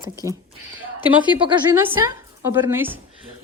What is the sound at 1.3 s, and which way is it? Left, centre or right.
A woman's voice, centre.